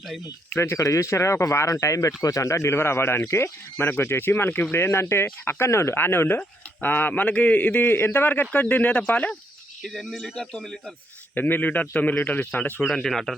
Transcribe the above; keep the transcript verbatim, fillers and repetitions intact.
Time ఉంటుంది. Friends, ఇక్కడ చూసినారా, ఒక వారం టైం పెట్టుకోవచ్చు అంట డెలివరీ అవ్వడానికి. మనకు వచ్చేసి మనకి ఇప్పుడు ఏంటంటే అక్కడనే ఉండు, ఆనే ఉండు. ఆ, మనకి ఇది ఎంతవరకు పెట్టుకోవచ్చు దీన్ని అయితే పాలు? ఇది ఎనిమిది లీటర్, తొమ్మిది లీటర్. ఎనిమిది లీటర్, తొమ్మిది లీటర్లు ఇస్తా అంటే చూడండి దీని అటర్.